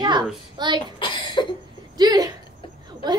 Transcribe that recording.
Yeah, Yours. Like, dude, what?